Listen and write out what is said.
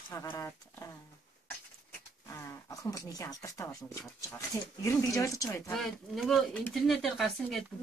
Тухай гараад охин бол нэлээн алдартай болно гэж бодож байгаа. Тийм. Ер нь тэгж ойлгож байгаа та. Нөгөө интернетээр гарсан гээд.